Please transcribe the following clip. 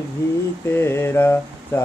भी तेरा।